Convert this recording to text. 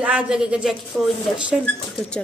आज लगेगा जैकी को इंजेक्शन, तो चलो।